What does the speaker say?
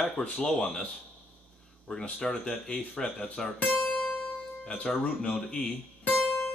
Backward slow on this. We're going to start at that 8th fret. That's our root note, E.